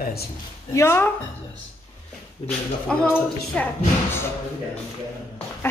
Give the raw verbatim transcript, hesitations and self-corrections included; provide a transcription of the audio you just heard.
Ez. Ez, Ja. Ez, ez. Ugye Aha, is. Szóval vigyázni kell.